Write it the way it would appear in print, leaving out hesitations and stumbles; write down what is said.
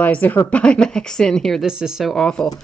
There were buybacks in here. This is so awful.